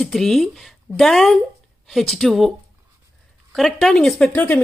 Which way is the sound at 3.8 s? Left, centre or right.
Centre.